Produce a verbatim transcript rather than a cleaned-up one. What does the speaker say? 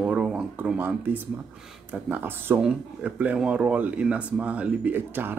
Moro wan kromanti sma. Dat na a son e play wan rol ini a sma libi e tyari.